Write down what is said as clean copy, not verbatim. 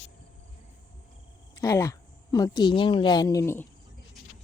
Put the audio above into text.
ใช่ล่ะ เมื่อกี้ยังแล่นอยู่นี่